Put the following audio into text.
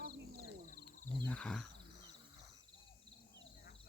นี่นะคะ